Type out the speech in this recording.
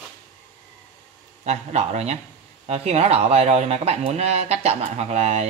Đây, nó đỏ rồi nhé. Khi mà nó đỏ về rồi thì mà các bạn muốn cắt chậm lại hoặc là.